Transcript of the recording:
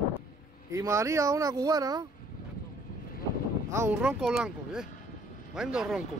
Y María, una cubana, ¿no? Ah, un ronco blanco, ¿eh? Vendo ronco.